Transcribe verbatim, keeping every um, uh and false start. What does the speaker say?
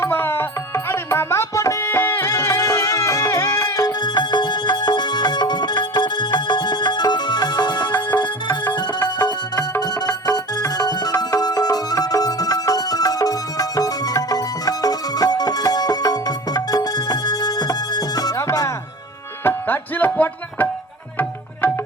அடி மாமா பொண்ணு. ஏம்பா கட்சியில போட்ட.